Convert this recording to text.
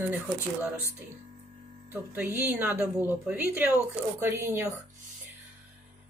Не хотіла рости. Тобто їй треба було повітря у коріннях.